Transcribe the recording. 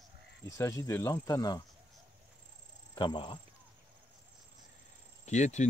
Il s'agit de Lantana Camara, qui est une